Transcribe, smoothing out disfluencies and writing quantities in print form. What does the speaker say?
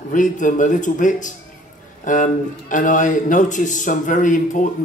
Read them a little bit, and I noticed some very important.